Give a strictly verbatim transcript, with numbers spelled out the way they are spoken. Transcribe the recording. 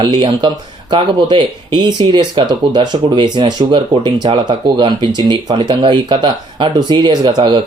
మళ్ళీ అంకం. కాకపోతే ఈ సీరియస్ కథకు దర్శకుడు వేసిన షుగర్ కోటింగ్ చాలా తక్కువగా అనిపించింది. ఫలితంగా ఈ కథ అటు సీరియస్గా సాగక.